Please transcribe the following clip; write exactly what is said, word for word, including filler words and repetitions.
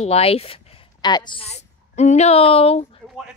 Life at no.